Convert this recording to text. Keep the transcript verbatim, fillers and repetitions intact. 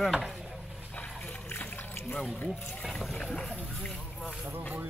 Même au bout.